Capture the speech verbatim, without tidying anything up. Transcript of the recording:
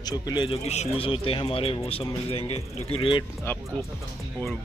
बच्चों के लिए जो कि शूज़ होते हैं हमारे वो सब मिल जाएंगे, जो कि रेट आपको और।